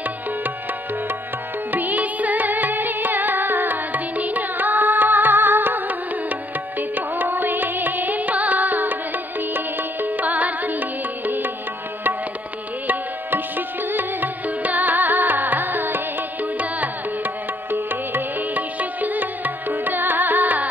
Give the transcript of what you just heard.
बिसरिया जिन नाम ते पोए पार थिए रचे इश्क खुदाए खुदाए रचे इश्क खुदा।